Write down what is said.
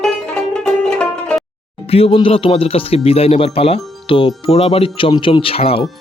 প্রিয় বন্ধুরা, তোমাদের কাছ থেকে বিদায় নেবার পালা। তো পোড়াবাড়ির চমচম ছাড়াও